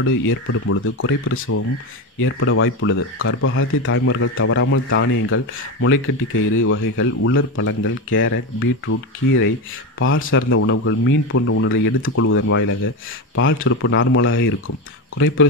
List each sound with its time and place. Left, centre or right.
0.0 s speech: left